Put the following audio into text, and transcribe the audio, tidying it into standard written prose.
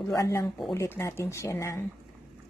Kuluan lang po ulit natin siya ng